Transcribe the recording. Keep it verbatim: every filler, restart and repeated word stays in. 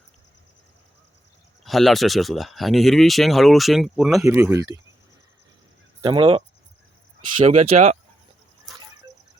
हा लालसर शेडसुद्धा आणि हिरवी शेंग हळूहळू शेंग पूर्ण हिरवी होईल ती. त्यामुळं शेवग्याच्या.